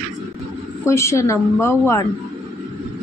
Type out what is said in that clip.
Question number 1.